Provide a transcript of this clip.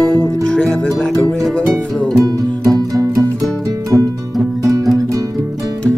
The traffic like a river flows.